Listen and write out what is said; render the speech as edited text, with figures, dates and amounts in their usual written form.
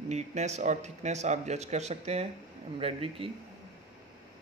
Neatness और thickness आप जज कर सकते हैं एम्ब्रॉयडरी की।